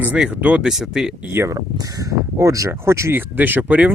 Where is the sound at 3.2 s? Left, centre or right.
Right.